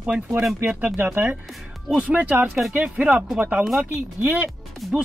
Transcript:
2.4 ampere तक जाता है, उसमें चार्ज करके फिर आपको बताऊंगा कि ये दूसरे।